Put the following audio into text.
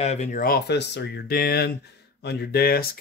Have in your office or your den, on your desk.